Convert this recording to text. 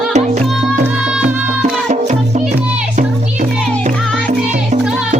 সখী রে সখী রে আরে।